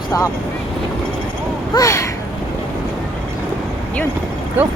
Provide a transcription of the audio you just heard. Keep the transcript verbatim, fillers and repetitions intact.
Stop. Yun. Go.